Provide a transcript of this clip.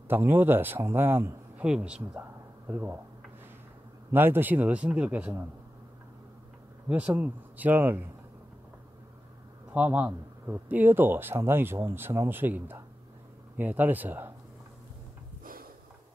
당뇨에도 상당한 효험이 있습니다. 그리고 나이 드신 어르신들께서는 여성 질환을 포함한 그 뼈에도 상당히 좋은 소나무 수액입니다. 예, 따라서.